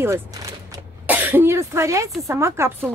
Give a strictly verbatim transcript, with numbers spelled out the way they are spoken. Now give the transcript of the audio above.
Не растворяется сама капсула.